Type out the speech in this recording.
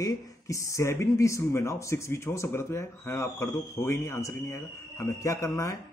कि 7 भी शुरू में ना हो, 6 बीच में हो, सब गलत हो जाएगा। हाँ आप कर दो, हो गई नहीं, आंसर ही नहीं आएगा। हमें क्या करना है?